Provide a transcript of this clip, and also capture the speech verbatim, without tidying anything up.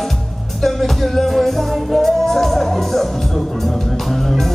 Let me kill them with kindness. Circle, circle, circle, let me kill them.